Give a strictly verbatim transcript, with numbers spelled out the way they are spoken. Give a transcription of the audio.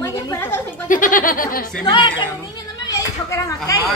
Sí, no, es que el niño no me había dicho que eran aquellos.